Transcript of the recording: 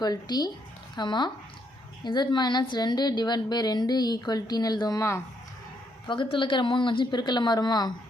Equal D comma Z minus 2 divide by 2 equal டின்னு எழுதுவோமா? பக்கத்தில் இருக்கிற மூணு கொஞ்சம் பெருக்கல மாறுமா?